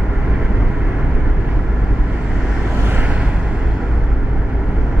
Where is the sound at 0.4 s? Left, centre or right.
Right.